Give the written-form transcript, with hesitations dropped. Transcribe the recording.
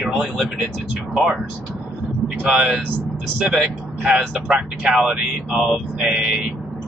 You're only limited to two cars, because the Civic has the practicality of a